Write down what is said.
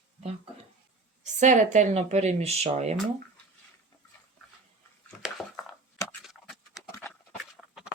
Так. Все ретельно перемішаємо.